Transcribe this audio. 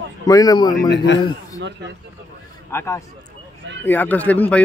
Marina, Marina. आकाश। ए, आकाशले पनि पायो।